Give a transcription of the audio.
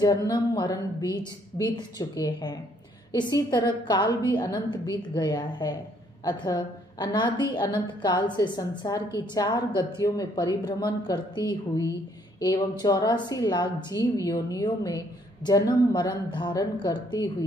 जन्म मरण बीत चुके हैं। इसी तरह काल भी अनंत बीत गया है। अतः अनादि अनंत काल से संसार की चार गतियों में परिभ्रमण करती हुई एवं 84 लाख जीव योनियों में जन्म मरण धारण करती हुई।